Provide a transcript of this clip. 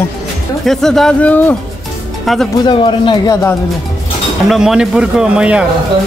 के छ दाजु? आज पूजा गरेन क्या दाजुले? हाम्रो मणिपुरको मैयाहरू।